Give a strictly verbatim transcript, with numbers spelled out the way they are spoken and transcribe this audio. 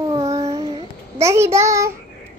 There he does.